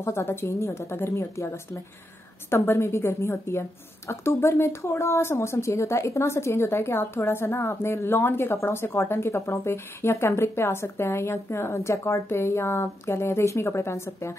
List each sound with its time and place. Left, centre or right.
0.0 s speech: left